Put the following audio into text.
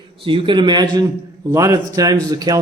So you can imagine a lot of the times the